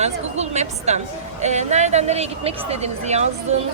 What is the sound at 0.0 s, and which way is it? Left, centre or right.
A woman's voice, centre.